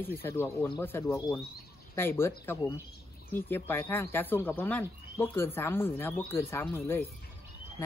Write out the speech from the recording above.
สิสะดวกโอนบ่สะดวกโอนได้เบิดครับผม มีเก็บปลายทางจัดส่งกับประมาณบ่เกิน3 มื้อนะบ่เกิน3 มื้อเลย